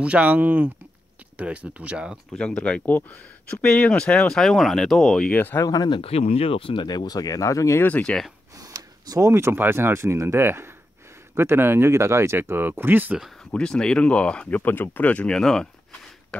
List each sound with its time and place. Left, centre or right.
0.0 s speech: centre
2.3 s speech: centre
3.6 s speech: centre
5.3 s speech: left
5.6 s speech: left
8.0 s speech: centre
8.5 s a sound: right
9.3 s speech: right
13.4 s speech: centre
15.2 s speech: centre